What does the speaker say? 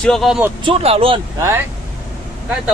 Chưa có một chút nào luôn. Đấy. Cái.